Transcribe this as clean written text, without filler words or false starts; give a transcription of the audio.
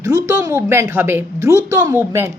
দ্রুত মুভমেন্ট হবে, দ্রুত মুভমেন্ট।